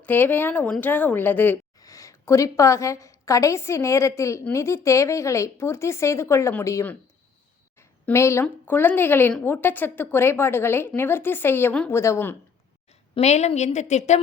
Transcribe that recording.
தேவையான ஒன்றாக உள்ளது. குறிப்பாக கடைசி நேரத்தில் நிதி தேவைகளை பூர்த்தி செய்து கொள்ள முடியும். மேலும் குழந்தைகளின் ஊட்டச்சத்து குறைபாடுகளை நிவர்த்தி செய்யவும் உதவும். மேலும் இந்த திட்டம்.